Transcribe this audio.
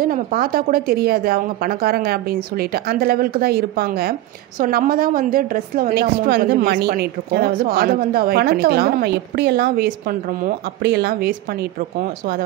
நம்ம பார்த்தா கூட தெரியாது அவங்க பணக்காரங்க அப்படின்னு சொல்லிட்டு, அந்த லெவலுக்கு தான் இருப்பாங்க. ஸோ நம்ம தான் வந்து ட்ரெஸ்ஸில் வந்து நெக்ஸ்ட் வந்து மணி பண்ணிகிட்ருக்கோம். அதாவது அதை வந்து பணத்தை வந்து நம்ம எப்படியெல்லாம் வேஸ்ட் பண்ணுறோமோ அப்படியெல்லாம் வேஸ்ட் பண்ணிகிட்ருக்கோம். ஸோ அதை